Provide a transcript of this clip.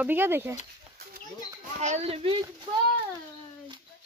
अभी क्या देखे?